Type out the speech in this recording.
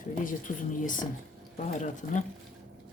Şöyle iyice tuzunu yesin, baharatını.